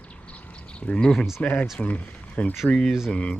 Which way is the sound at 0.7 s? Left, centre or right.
Centre.